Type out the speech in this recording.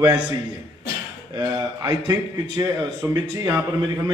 वैसे ही है। I think पीछे सुमित जी यहाँ पर मेरे ख्याल में।